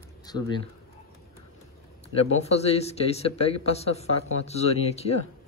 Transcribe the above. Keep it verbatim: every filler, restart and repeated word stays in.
Subindo. E é bom fazer isso, que aí você pega e passa a faca com uma tesourinha aqui, ó.